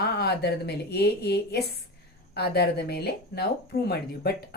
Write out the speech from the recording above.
ಆಧಾರದ ಮೇಲೆ, AAS ಆಧಾರದ ಮೇಲೆ ನಾವು ಪ್ರೂವ್ ಮಾಡಿದ್ವಿ. ಬಟ್.